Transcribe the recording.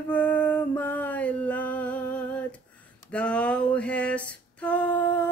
My lot, thou hast taught.